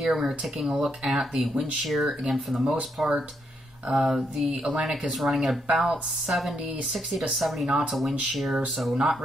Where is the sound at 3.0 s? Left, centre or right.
Right.